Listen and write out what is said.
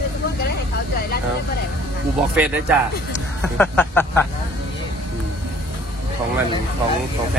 ทุกคนก็เลยให้เขาจ่อยร้านที่ได้บ่ได้ กูบอกเฟซได้จ้า ของมันของแฟ